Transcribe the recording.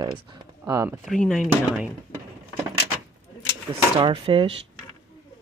$3.99. The starfish.